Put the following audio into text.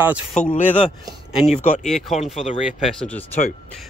It's full leather, and you've got aircon for the rear passengers too.